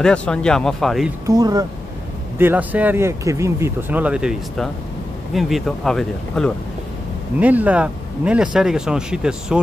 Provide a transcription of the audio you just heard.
Adesso andiamo a fare il tour della serie che vi invito, se non l'avete vista, vi invito a vedere. Allora, nelle serie che sono uscite solo